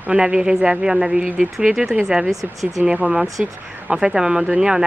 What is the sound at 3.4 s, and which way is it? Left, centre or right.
A woman's voice, right.